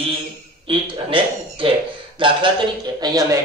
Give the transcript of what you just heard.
It અને they. દાખલા તરીકે અહીંયા મેં.